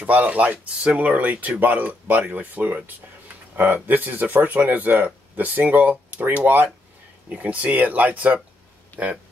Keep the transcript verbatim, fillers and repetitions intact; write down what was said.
Ultraviolet light similarly to bodily fluids. Uh, this is the first one is uh, the single three watt. You can see it lights up that.